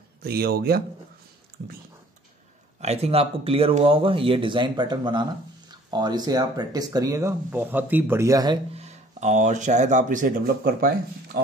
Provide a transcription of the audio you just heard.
तो ये हो गया B. I think आपको क्लियर हुआ होगा ये डिज़ाइन पैटर्न बनाना, और इसे आप प्रैक्टिस करिएगा, बहुत ही बढ़िया है और शायद आप इसे डेवलप कर पाए।